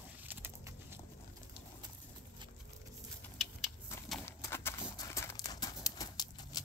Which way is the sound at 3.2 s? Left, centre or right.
Centre.